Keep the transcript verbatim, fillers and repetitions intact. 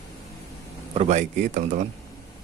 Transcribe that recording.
perbaiki teman-teman.